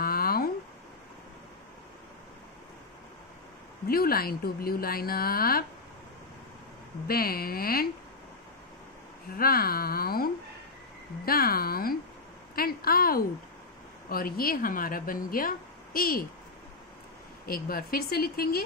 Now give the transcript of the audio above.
Blue line to blue line up, bend, round, down and out. और ये हमारा बन गया ए। एक बार फिर से लिखेंगे।